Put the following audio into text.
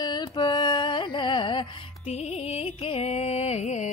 பல தீகே.